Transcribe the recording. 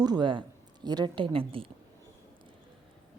பூர்வ இரட்டை நந்தி.